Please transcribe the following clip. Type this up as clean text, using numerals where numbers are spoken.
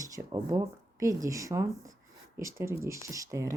Obok 50 i 44.